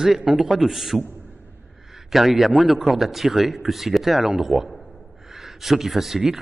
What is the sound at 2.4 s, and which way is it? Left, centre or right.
A man's voice, centre.